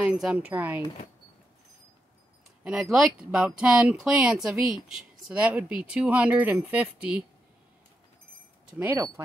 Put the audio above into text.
I'm trying. And I'd like about 10 plants of each. So that would be 250 tomato plants.